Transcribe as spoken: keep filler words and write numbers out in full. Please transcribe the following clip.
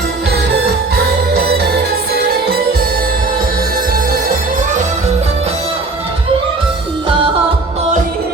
나.